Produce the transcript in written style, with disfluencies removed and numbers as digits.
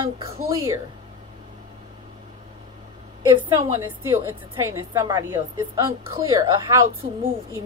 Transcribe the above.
Unclear if someone is still entertaining somebody else. It's unclear of how to move.